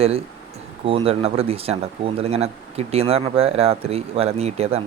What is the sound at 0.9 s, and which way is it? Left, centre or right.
Speech, right.